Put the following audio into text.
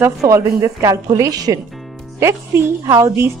Of solving this calculation. Let's see how these